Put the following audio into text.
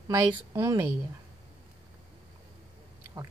Mais um meia.